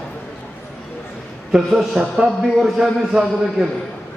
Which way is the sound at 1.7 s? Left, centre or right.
Centre.